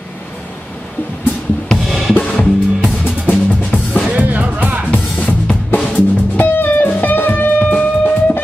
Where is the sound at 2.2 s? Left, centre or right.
Centre.